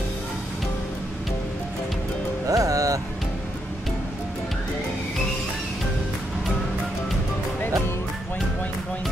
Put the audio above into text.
Baby, boing, boing, boing.